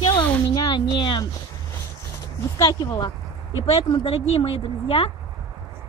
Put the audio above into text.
Тело у меня не выскакивало. И поэтому, дорогие мои друзья,